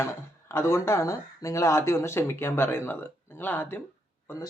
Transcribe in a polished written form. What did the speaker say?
അതുകൊണ്ടാണ് നിങ്ങൾ ആദ്യം ഒന്ന് ക്ഷമിക്കാൻ പറയുന്നത്. നിങ്ങൾ ആദ്യം ഒന്ന്.